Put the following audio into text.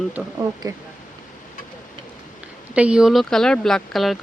ওকে, এটা yellow colour, black colour.